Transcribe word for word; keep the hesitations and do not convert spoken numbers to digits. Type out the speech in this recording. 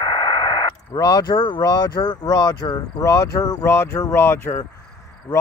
Roger, Roger, Roger, Roger, Roger, Roger.